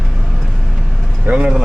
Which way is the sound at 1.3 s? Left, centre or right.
Right.